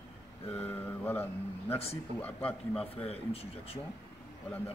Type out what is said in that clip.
Voilà, merci pour Akpa qui m'a fait une suggestion. Voilà, merci.